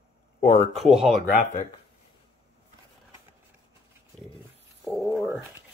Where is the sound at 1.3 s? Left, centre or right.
Left.